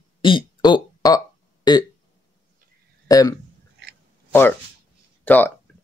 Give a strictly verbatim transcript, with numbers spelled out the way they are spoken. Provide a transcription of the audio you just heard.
E O A E M R dot.